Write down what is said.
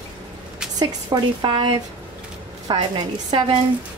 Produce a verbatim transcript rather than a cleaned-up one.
six forty-five, five ninety-seven.